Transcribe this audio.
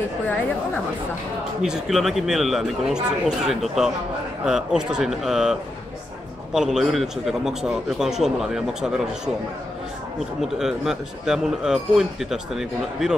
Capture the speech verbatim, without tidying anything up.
Keikkoja ei ole olemassa. Niin siis kyllä mäkin mielellään niin ostaisin, ostaisin, tota, ää, ostaisin ää, palveluja yritykseltä, joka, maksaa, joka on suomalainen ja maksaa veronsa Suomeen. Mutta mut, tämä mun pointti tästä niin kun.